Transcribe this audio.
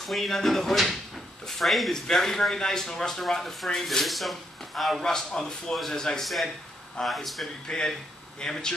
Clean under the hood. The frame is very, very nice. No rust or rot in the frame. There is some rust on the floors, as I said. It's been repaired. Amateur.